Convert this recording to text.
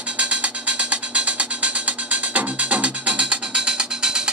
(no speech)